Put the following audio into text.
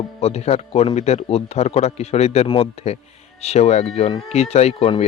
অধিকার কর্মীদের উদ্ধার করা কিশোরীদের মধ্যে সেও একজন। কি চাই কর্মী?